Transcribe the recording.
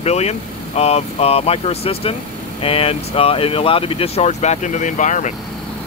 Billion of microcystin and allowed to be discharged back into the environment.